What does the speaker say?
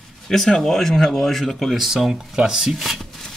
Esse relógio é um relógio da coleção Classic.